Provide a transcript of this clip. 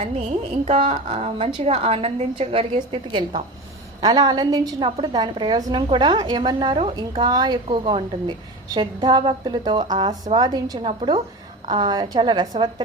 దాన్ని ఇంకా మంచిగా ఆనందించగలిగే స్థితికి వెళ్తాం. అలా ఆనందించినప్పుడు దాని ప్రయోజనం కూడా ఏమన్నారు, ఇంకా ఎక్కువగా ఉంటుంది. శ్రద్ధాభక్తులతో ఆస్వాదించినప్పుడు చాలా రసవత్తరంగా.